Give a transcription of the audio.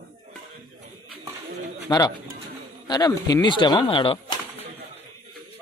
ମାର। ଆରେ ଫିନିଶଟା ମ ମାଡ଼।